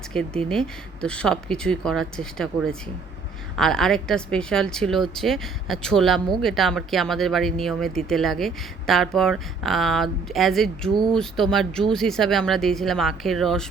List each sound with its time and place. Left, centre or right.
0.4 s speech: centre